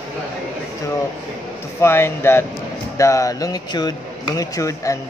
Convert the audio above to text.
To find that the longitude and